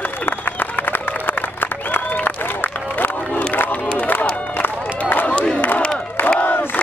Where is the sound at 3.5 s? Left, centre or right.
Left.